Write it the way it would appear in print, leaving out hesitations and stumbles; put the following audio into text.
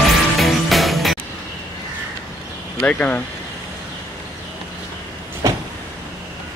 Like kanan.